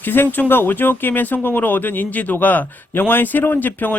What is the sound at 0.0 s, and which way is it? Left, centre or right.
Speech, left.